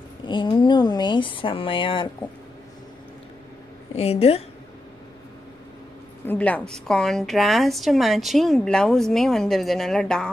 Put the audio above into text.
இன்னுமே செம்மையாக இருக்கும். இது blouse contrast matching ப்ளவுஸுமே வந்துடுது. நல்லா.